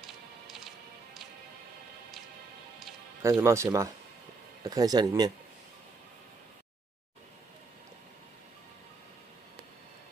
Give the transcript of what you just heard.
开始冒险吧，来看一下里面。